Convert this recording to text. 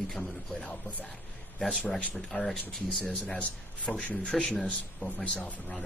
Come into play to help with that. That's where our expertise is, and as functional nutritionists, both myself and Rhonda